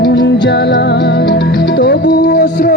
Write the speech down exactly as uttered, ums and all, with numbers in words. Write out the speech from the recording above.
জ্বালা, তবুও।